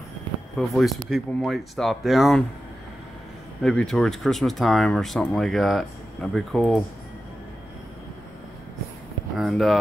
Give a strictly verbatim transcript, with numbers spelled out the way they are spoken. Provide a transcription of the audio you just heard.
Hopefully some people might stop down, maybe towards Christmas time or something like that. That'd be cool. And uh,